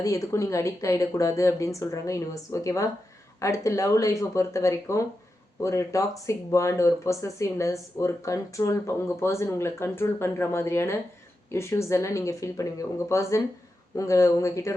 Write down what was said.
எதுக்கும் நீங்கள் அடிக்ட் ஆகிடக்கூடாது அப்படின்னு சொல்கிறாங்க யூனிவர்ஸ். ஓகேவா? அடுத்து லவ் லைஃப்பை பொறுத்த வரைக்கும் ஒரு டாக்ஸிக் பாண்ட், ஒரு பொசசிவ்னஸ், ஒரு கண்ட்ரோல், உங்கள் பர்சன் உங்களை கண்ட்ரோல் பண்ணுற மாதிரியான இஷ்யூஸ் எல்லாம் நீங்கள் ஃபீல் பண்ணுவீங்க. உங்கள் பர்சன் உங்ககிட்ட.